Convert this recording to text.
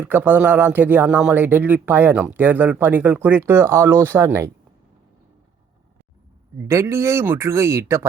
16ஆம் தேதி அண்ணாமலை டெல்லி பயணம், தேர்தல் பணிகள் குறித்து ஆலோசனை. டெல்லியை முற்றுகையிட்ட.